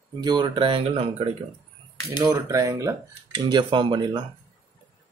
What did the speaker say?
இங்கே ஒரு ட்ரையாங்கிள் நமக்கு கிடைக்கும். இன்னொரு ட்ரையாங்கிளை இங்கே ஃபார்ம் பண்ணிடலாம்.